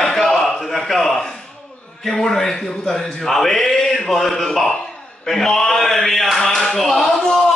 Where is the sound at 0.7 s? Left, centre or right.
Centre.